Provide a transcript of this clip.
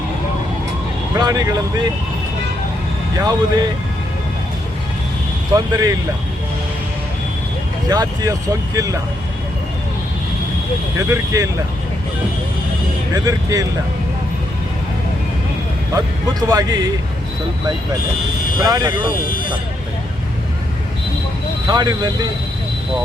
ಪ್ರಾಣಿಗಳಲ್ಲಿ ಯಾವುದೇ ತೊಂದರೆ ಇಲ್ಲ, ಜಾತಿಯ ಸೋಂಕಿಲ್ಲ, ಹೆದರಿಕೆ ಇಲ್ಲ, ಬೆದರಿಕೆ ಇಲ್ಲ. ಅದ್ಭುತವಾಗಿ ಸ್ವಲ್ಪ ಮೈಕ್ ಮೇಲೆ. ಪ್ರಾಣಿಗಳು ಕಾಡಿನಲ್ಲಿ.